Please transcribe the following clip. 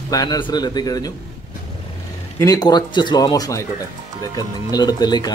Plant നഴ്സറിയിൽ എത്തിക്കഴിഞ്ഞു. ഇനി കുറച്ച് സ്ലോ മോഷൻ ആയിക്കോട്ടെ, ഇതൊക്കെ നിങ്ങളടുത്തല്ലേ.